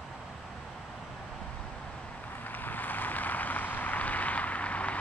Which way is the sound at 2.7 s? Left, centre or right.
Left.